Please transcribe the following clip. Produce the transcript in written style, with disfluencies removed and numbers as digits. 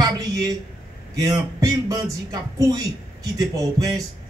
Pa bliye, gen anpil bandi k ap kouri kite Pòtoprens.